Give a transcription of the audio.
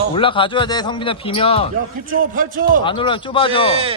올라가줘야 돼, 성빈아. 비면. 야, 9초, 8초. 안 올라 좁아져.